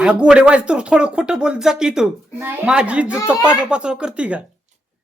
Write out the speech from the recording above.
हा गोडे वाज तर थोडं खोटं बोल जा की तू. नाही. माझी इज्जत पाचवा पाचवा करते का?